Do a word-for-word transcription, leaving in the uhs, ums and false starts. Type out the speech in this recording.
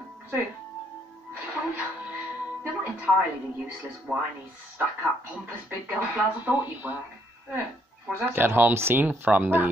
See you. Well, you're not entirely the useless, whiny, stuck-up, pompous big girl blouse I thought you were. Yeah. What does that Get home scene from the